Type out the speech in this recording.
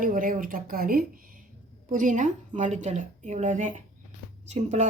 ஒரே ஒரு தக்காளி, புதினா, மல்லித்தழை, இவ்வளோதான். சிம்பிளாக.